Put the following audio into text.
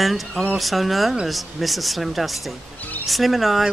And I'm also known as Mrs. Slim Dusty. Slim and I